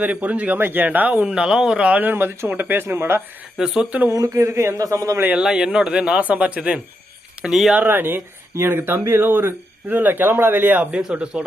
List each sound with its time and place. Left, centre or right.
0.0 s speech: right
1.3 s speech: centre; by 3.2 s right
3.6 s speech: centre
4.1 s speech: right
4.8 s a man's voice: right
5.4 s speech: centre
6.6 s speech: centre
7.8 s speech: right
11.0 s speech: centre